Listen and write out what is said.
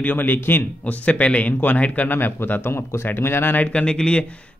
Video में, लेकिन उससे पहले इनको अनहाइड करना मैं आपको बताता हूँ। आपको सेटिंग में जाना है अनहाइड करने के लिए।